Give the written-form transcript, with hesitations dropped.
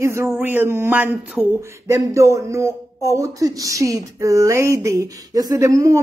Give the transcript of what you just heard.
Is real man too. Them don't know how to cheat lady. You see, the moment.